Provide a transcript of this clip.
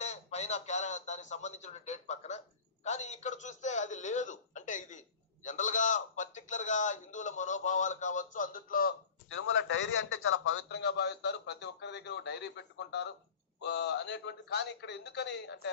పైన దానికి సంబంధించిన డేట్ పక్కన. కానీ ఇక్కడ చూస్తే అది లేదు. అంటే ఇది జనరల్ గా పర్టికులర్ గా హిందువుల మనోభావాలు కావచ్చు, అందుట్లో తిరుమల డైరీ అంటే చాలా పవిత్రంగా భావిస్తారు, ప్రతి ఒక్కరి దగ్గర డైరీ పెట్టుకుంటారు అనేటువంటి. కానీ ఇక్కడ ఎందుకని అంటే.